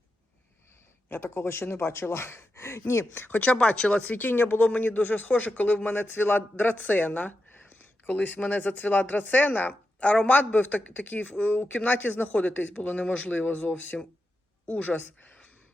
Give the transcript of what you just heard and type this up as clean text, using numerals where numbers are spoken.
Я такого ще не бачила. Ні, хоча бачила, цвітіння було мені дуже схоже, коли в мене цвіла драцена. Колись в мене зацвіла драцена, аромат був такий, у кімнаті знаходитись було неможливо зовсім. Ужас.